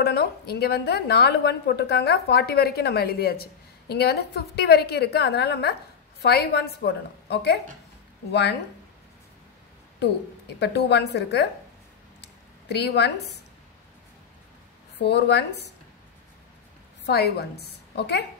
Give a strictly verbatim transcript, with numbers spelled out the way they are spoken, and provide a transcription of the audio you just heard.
போடணும். இங்கே வந்து நாலு ஒன் போட்டிருக்காங்க, ஃபார்ட்டி வரைக்கும் நம்ம எழுதியாச்சு. இங்கே வந்து ஃபிஃப்டி வரைக்கும் இருக்குது, அதனால் நம்ம ஃபைவ் ஒன்ஸ் போடணும். Okay, one two, இப்போ டூ ஒன்ஸ் இருக்குது, three ones, four ones, five ones. Okay.